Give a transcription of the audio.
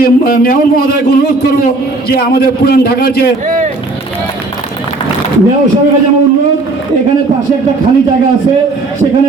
Mayor মহোদয়কে অনুরোধ করব যে আমাদের পুরান ঢাকার যে মেয়র সাহেবের কাছে আমার অনুরোধ, এখানে পাশে একটা খালি জায়গা আছে, সেখানে।